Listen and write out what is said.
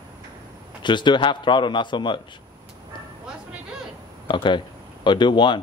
Just do half throttle, not so much. Well, that's what I did. Okay. Or do one.